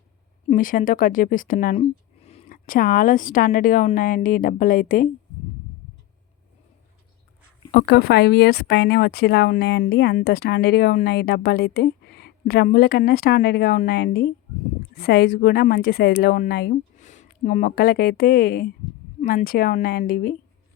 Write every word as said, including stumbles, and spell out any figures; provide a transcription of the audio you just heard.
మిషన్తో కట్ చేపిస్తున్నాను. చాలా స్టాండర్డ్గా ఉన్నాయండి ఈ డబ్బాలు అయితే. ఒక ఫైవ్ ఇయర్స్ పైనే వచ్చేలా ఉన్నాయండి, అంత స్టాండర్డ్గా ఉన్నాయి డబ్బాలు అయితే. డ్రమ్ముల కన్నా స్టాండర్డ్గా ఉన్నాయండి. సైజు కూడా మంచి సైజులో ఉన్నాయి. మొక్కలకైతే మంచిగా ఉన్నాయండి ఇవి.